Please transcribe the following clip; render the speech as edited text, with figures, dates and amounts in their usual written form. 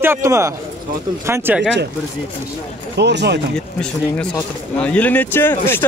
Ketyaptimi? Qancha aka? 170. To'g'risini aytaman. 70 millionga sotilibdi. Mana yili necha? 3 ta.